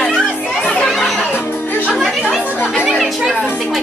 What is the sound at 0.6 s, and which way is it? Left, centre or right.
Chatter, centre.